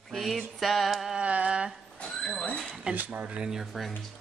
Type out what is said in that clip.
Pizza. What? You're smarter than your friends.